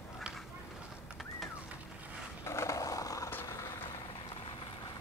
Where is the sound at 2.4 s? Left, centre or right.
Left.